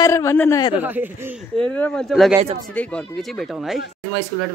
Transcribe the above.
हेरेर भन्न, नहेरेर। हेरेर भन्छ। ल गाइज, अब सिधै घर पुगेपछि भेटौँ है। म स्कुलबाट।